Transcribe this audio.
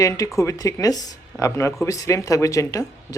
চেনটি খুবই থিকনেস, আপনার খুবই স্লিম থাকবে চেনটা।